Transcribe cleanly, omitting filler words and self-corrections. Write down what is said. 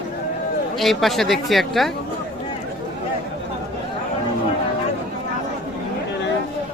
এই পাশে দেখছি একটা।